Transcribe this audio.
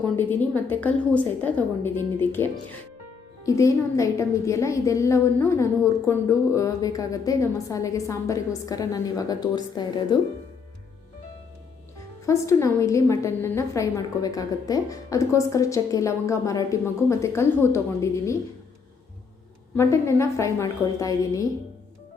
ತೊಗೊಂಡಿದ್ದೀನಿ ಮತ್ತು ಕಲ್ಲು ಹೂ ಸಹಿತ ತೊಗೊಂಡಿದ್ದೀನಿ. ಇದಕ್ಕೆ ಇದೇನೊಂದು ಐಟಮ್ ಇದೆಯಲ್ಲ, ಇದೆಲ್ಲವನ್ನು ನಾನು ಹುರ್ಕೊಂಡು ಬೇಕಾಗುತ್ತೆ. ಇದು ಮಸಾಲೆಗೆ ಸಾಂಬಾರಿಗೋಸ್ಕರ ನಾನು ಇವಾಗ ತೋರಿಸ್ತಾ ಇರೋದು. ಫಸ್ಟು ನಾವು ಇಲ್ಲಿ ಮಟನನ್ನು ಫ್ರೈ ಮಾಡ್ಕೋಬೇಕಾಗತ್ತೆ. ಅದಕ್ಕೋಸ್ಕರ ಚಕ್ಕೆ, ಲವಂಗ, ಮರಾಠಿ ಮೊಗ್ಗು ಮತ್ತು ಕಲ್ಲು ಹೂ ತೊಗೊಂಡಿದ್ದೀನಿ. ಮಟನನ್ನು ಫ್ರೈ ಮಾಡ್ಕೊಳ್ತಾ ಇದ್ದೀನಿ.